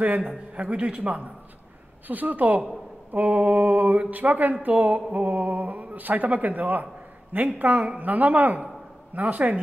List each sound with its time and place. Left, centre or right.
0.0 s speech: right
0.6 s speech: right
2.0 s speech: right